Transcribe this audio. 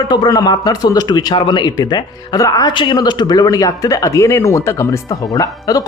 ಒಬ್ಬರನ್ನ ಮಾತನಾಡಿಸಿ ಒಂದಷ್ಟು ವಿಚಾರವನ್ನ ಇಟ್ಟಿದ್ದೆ. ಅದರ ಆಚೆ ಇನ್ನೊಂದಷ್ಟು ಬೆಳವಣಿಗೆ ಆಗ್ತಿದೆ, ಅದೇನೇನು ಅಂತ ಗಮನಿಸ್ತಾ ಹೋಗೋಣ. ಅದು.